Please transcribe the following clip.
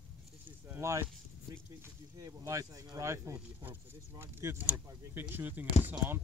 Light rifle, good for quick shooting and so on.